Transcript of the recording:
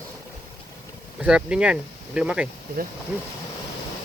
Masarap din yan. Pag lumaki. Ito? Hmm.